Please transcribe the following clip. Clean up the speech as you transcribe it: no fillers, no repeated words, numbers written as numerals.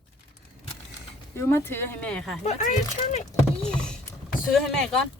อยู่มาถือให้แม่ค่ะ But are you trying to eat? ถือให้แม่ก่อน